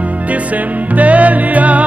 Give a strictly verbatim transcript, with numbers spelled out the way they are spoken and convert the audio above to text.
Que centelha.